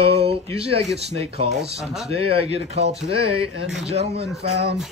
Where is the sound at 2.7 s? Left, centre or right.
Right.